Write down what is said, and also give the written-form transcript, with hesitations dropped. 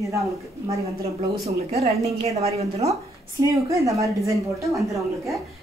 இதுதான் உங்களுக்கு இந்த மாதிரி வந்துடும் ப்ளவுஸ். உங்களுக்கு ரன்னிங்லேயே இந்த மாதிரி வந்துடும். ஸ்லீவுக்கு இந்த மாதிரி டிசைன் போட்டு வந்துடும் உங்களுக்கு.